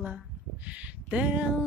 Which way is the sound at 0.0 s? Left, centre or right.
Right.